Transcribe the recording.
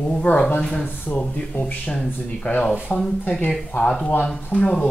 Overabundance of the options니까요. 선택의 과도한 풍요로움.